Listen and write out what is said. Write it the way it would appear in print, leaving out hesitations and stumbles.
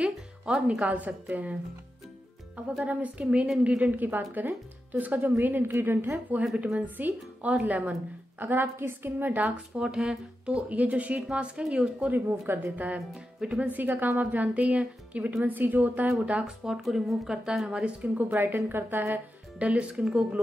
और निकाल सकते हैं। अब अगर हम इसके मेन इंग्रेडिएंट की बात करें तो इसका जो मेन इंग्रेडिएंट है वो है विटामिन सी और लेमन। अगर आपकी स्किन में डार्क स्पॉट है तो ये जो शीट मास्क है ये उसको रिमूव कर देता है। विटामिन सी का काम आप जानते ही हैं कि विटामिन सी जो होता है वो डार्क स्पॉट को रिमूव करता है, हमारी स्किन को ब्राइटन करता है, डल स्किन को ग्लो।